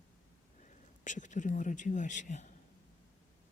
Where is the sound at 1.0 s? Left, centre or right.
Left.